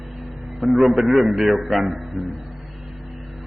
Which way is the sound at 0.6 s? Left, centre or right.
Centre.